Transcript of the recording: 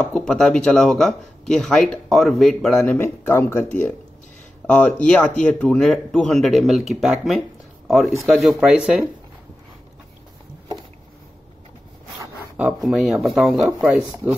आपको पता भी चला होगा कि हाइट और वेट बढ़ाने में काम करती है। और ये आती है 200 ml की पैक में। और इसका जो प्राइस है आपको मैं यहाँ बताऊंगा प्राइस।